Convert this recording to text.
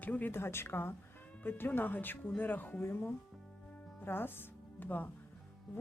Від гачка. Петлю на гачку не рахуємо. Раз, два.